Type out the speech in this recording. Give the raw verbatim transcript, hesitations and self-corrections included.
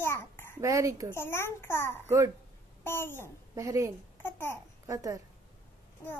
Iraq. Very good. Sri Lanka. Good. Bahrain. Bahrain. Qatar. Qatar.